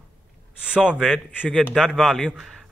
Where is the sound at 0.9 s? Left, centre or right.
Centre.